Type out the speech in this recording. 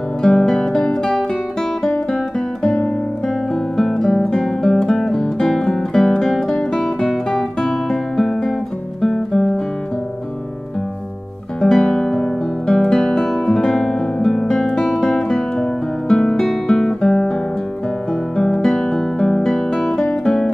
(no speech)